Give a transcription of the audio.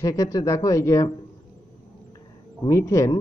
সেক্ষেত্রে দেখো এই যে মিথেন।